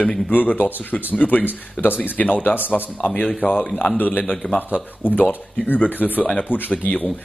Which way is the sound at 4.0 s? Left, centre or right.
Left.